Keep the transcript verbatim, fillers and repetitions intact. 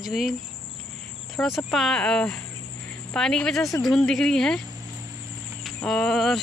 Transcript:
थोड़ा सा पा, आ, पानी की वजह से धुंध दिख रही है। और।